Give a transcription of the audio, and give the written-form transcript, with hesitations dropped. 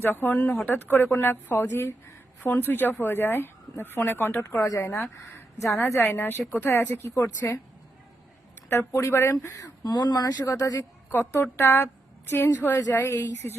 যখন হঠাৎ করে কোনো এক ফৌজির phone switch off হয়ে যায়, ফোনে কন্ট্যাক্ট করা যায় না, জানা যায় না সে কোথায় আছে, কি করছে, তার পরিবারের মন মানসিকতা যে কতটা চেঞ্জ হয়ে যায় এই।